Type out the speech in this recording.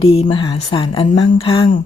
ดีมหาศาลอันมั่งคั่ง